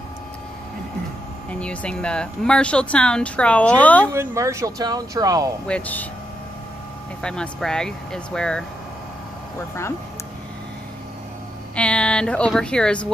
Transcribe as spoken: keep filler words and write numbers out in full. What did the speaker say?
And using the Marshalltown trowel. Genuine Marshalltown trowel. Which, if I must brag, is where we're from. And over here as well.